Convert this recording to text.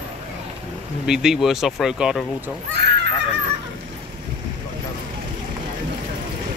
It'll be the worst off-road car of all time.